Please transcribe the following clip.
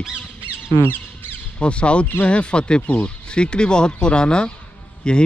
और साउथ में है फतेहपुर सीकरी, बहुत पुराना, यहीं।